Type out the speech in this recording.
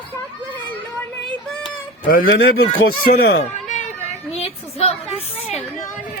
Saklı hello neighbor. Hello neighbor, koşsana. Niye tuzağa düştün?